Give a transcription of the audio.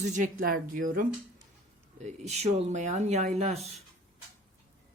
Çözecekler diyorum. İşi olmayan yaylar.